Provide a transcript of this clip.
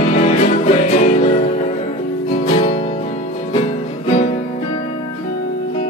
A whaler.